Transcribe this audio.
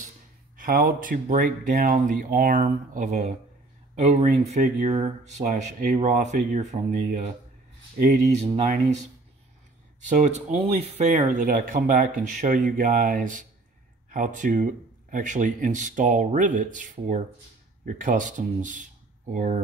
How to break down the arm of a O-ring figure slash ARAW figure from the 80s and 90s. So it's only fair that I come back and show you guys how to actually install rivets for your customs or